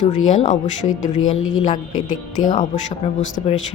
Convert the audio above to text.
Real, অবশ্যই রিয়েলই লাগবে দেখতে, অবশ্যই আপনারা বুঝতে পেরেছেন।